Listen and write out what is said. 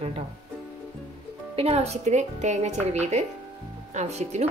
കേട്ടോ. പിന്നെ ആവശ്യത്തിന് തേങ്ങ ചിരവിയത്, ആവശ്യത്തിന്.